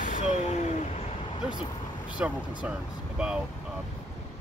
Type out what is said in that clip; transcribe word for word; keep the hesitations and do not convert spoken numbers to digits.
So there's a, several concerns about uh,